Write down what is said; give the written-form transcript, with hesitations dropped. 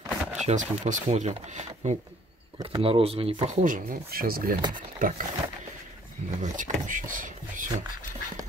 Сейчас мы посмотрим. Ну, как-то на розовый не похоже. Ну, сейчас глянем. Так, давайте-ка мы сейчас все.